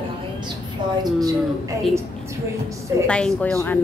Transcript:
Hintayin ko yung ano.